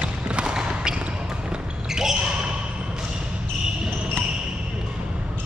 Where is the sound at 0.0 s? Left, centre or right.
Right.